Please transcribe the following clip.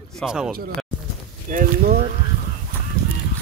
Sağ olun. Elnur.